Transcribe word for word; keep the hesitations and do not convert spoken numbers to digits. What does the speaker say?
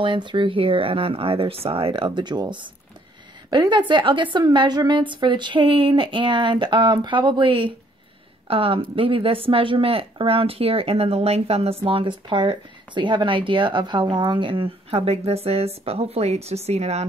In through here and on either side of the jewels. But I think that's it. I'll get some measurements for the chain and um, probably um, maybe this measurement around here and then the length on this longest part, so you have an idea of how long and how big this is. But hopefully it's just seeing it on.